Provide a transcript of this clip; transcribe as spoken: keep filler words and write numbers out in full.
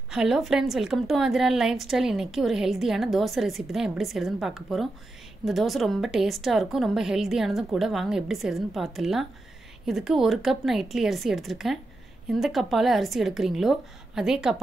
Hello friends, welcome to Aadhira lifestyle. இன்றைக்கி ஒரு ஹெல்த்தியான தோசை ரெசிபி தான் எப்படி செய்கிறதுன்னு பார்க்க போகிறோம். இந்த தோசை ரொம்ப டேஸ்ட்டாக இருக்கும், ரொம்ப ஹெல்த்தியானதும் கூட. வாங்க எப்படி செய்கிறதுன்னு பார்த்துடலாம். இதுக்கு ஒரு கப் நான் இட்லி அரிசி எடுத்திருக்கேன். எந்த கப்பால் அரிசி எடுக்கிறீங்களோ அதே கப்.